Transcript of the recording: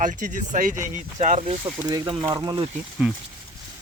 कालची जी साईज आहे ही 4 दिवसापूर्वी एकदम नॉर्मल होती.